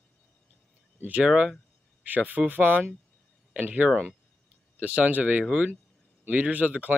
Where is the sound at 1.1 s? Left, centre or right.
Right.